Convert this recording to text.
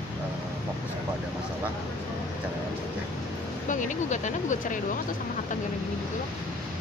Fokus kepada masalah perceraian saja. Bang, ini gugatannya gugat cerai doang atau sama harta gono gini juga, Bang?